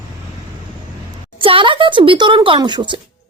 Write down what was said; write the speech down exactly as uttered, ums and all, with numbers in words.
চারা গাছ বিতরণ কর্মসূচি।